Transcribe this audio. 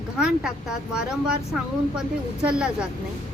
घाण टाकतात, वारंवार सांगून पण ते उचलला जात नाही.